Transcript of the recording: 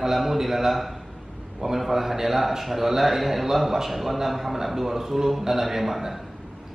Fala mudhillalah wa man fala hadiyalah. Asyhadu an la ilaha illallah wa asyhadu anna Muhammadan abduhu wa rasuluh la nabiyya ba'da.